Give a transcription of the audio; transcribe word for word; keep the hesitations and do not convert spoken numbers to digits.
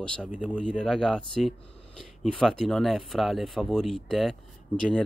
Vi devo dire, ragazzi, infatti non è fra le favorite in generale.